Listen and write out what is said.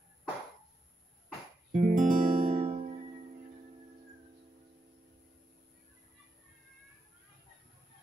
(no speech)